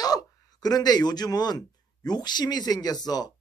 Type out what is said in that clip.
그런데 요즘은 욕심이 생겼어.